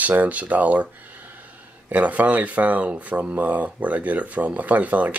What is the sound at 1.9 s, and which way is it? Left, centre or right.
Speech, right.